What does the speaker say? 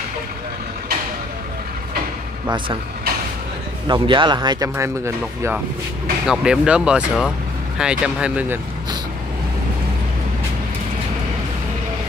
Ba săn. Đồng giá là 220.000 một giò. Ngọc điểm đốm bò sữa 220.000.